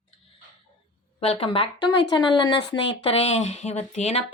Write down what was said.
Welcome back to my channel ನನ್ನ ಸ್ನೇಹಿತರೆ. ಇವತ್ತೇನಪ್ಪ